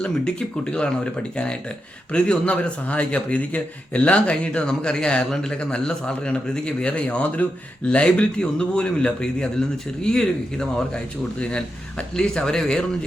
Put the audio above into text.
മിടുക്കി കുട്ടികളാണ് അവർ പഠിക്കാനായിട്ട്. പ്രീതി ഒന്ന് അവരെ സഹായിക്കുക. പ്രീതിക്ക് എല്ലാം കഴിഞ്ഞിട്ട് നമുക്കറിയാം അയർലൻഡിലൊക്കെ നല്ല സാലറിയാണ്. പ്രീതിക്ക് വേറെ യാതൊരു ലൈബിലിറ്റി ഒന്നുപോലുമില്ല. പ്രീതി അതിൽ നിന്ന് ചെറിയൊരു വിഹിതം അവർക്ക് അയച്ചു കൊടുത്തു കഴിഞ്ഞാൽ അറ്റ്ലീസ്റ്റ് അവരെ വേറൊന്നും.